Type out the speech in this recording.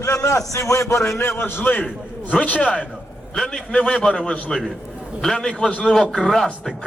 Для нас ці вибори не важливі. Звичайно, для них не вибори важливі. Для них важливо красти.